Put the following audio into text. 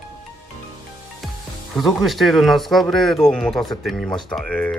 付属しているナスカブレードを持たせてみました。